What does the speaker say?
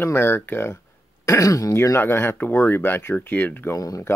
America, you're not going to have to worry about your kids going to